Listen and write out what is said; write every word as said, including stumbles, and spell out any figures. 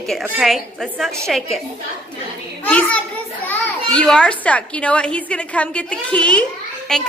It, okay? Let's not shake it. He's, you are stuck. You know what? He's gonna come get the key and